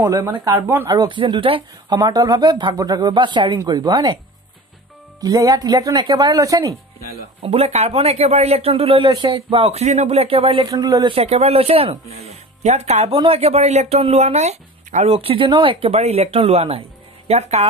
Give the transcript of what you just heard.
মৌলই মানে কাৰ্বন আৰু অক্সিজেন দুটাই সমান্তৰালভাৱে ভাগ বতৰা কৰিব বা শ্বেয়াৰিং কৰিব, হয়নে? ইয়াত ইলেক্ট্ৰন একেবাৰে লৈছে নি? বোলে কাৰ্বন একেবাৰে ইলেক্ট্ৰনটো লৈ লৈছে বা অক্সিজেনে বোলে একেবাৰে ইলেক্ট্ৰনটো লৈ লৈছে, একেবাৰে লৈছে জানো? ইয়াত কাৰ্বনো একেবাৰে ইলেক্ট্ৰন লোৱা নাই আৰু অক্সিজেনো একেবাৰে ইলেক্ট্ৰন লোৱা নাই। ইয়াত।